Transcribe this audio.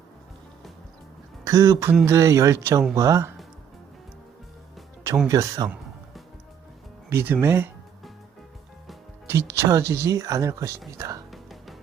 그 분들의 열정과 종교성, 믿음에 뒤처지지 않을 것입니다.